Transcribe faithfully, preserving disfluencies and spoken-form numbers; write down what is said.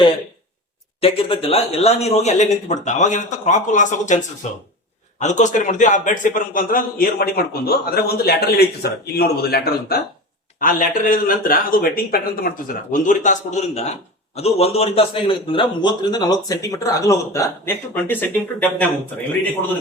ತೆಗ್ಗಿರ್ತೈತಿಲ್ಲ, ಎಲ್ಲಾ ನೀರು ಹೋಗಿ ಅಲ್ಲೇ ನಿಂತು ಬಿಡುತ್ತೆ. ಅವಾಗ ಏನಾಗುತ್ತೆ, ಕ್ರಾಪ್ ಲಾಸ್ ಆಗೋ ಚಾನ್ಸಸ್. ಅದಕ್ಕೋಸ್ಕರ ಏನ್ ಮಾಡ್ತೀವಿ, ಆ ಬೆಡ್ ಸೇಪರ್ ಮುಖಾಂತರ ಏರ್ ಮಡಿ ಮಾಡ್ಕೊಂಡು ಅದ್ರ ಒಂದು ಲ್ಯಾಟರಲ್ ಎಳಿತೀವಿ ಸರ್. ಇಲ್ಲಿ ನೋಡ್ಬೋದು ಲ್ಯಾಟರಲ್ ಅಂತ. ಆ ಲ್ಯಾಟರಲ್ ಎಳೆದ ನಂತರ ಅದು ವೆಟ್ಟಿಂಗ್ ಪ್ಯಾಟರ್ನ್ ಅಂತ ಮಾಡ್ತೀವಿ ಸರ್. ಒಂದೂವರೆ ತಾಸು ಕೊಡೋದ್ರಿಂದ ಅದು ಒಂದೂವರೆ ತಾಸು ಏನಾಗುತ್ತೆ ಅಂದ್ರೆ ಮೂವತ್ತರಿಂದ ನಲವತ್ತು ಸೆಂಟಿಮೀಟರ್ ಅಗಲ ಹೋಗುತ್ತಾ, next twenty centimetre depth ನಾಗ ಹೋಗ್ತಾರೆ ಎವ್ರಿ ಡೇ ಕೊಡೋದ್ರಿಂದ.